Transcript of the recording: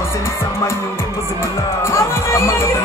Senisa amanyo ng'embuzi mu love.